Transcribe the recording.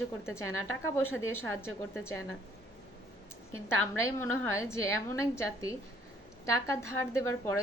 করতে চায় না, টাকা পয়সা দিয়ে সাহায্য করতে চায় না। কিন্তু আমরাই মনে হয় যে এমন এক জাতি, টাকা ধার দেবার পরে।